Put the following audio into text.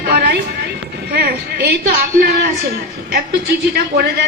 করাই। হ্যাঁ, এই তো আপনারা আছেন, একটু চিঠিটা পড়ে দেন।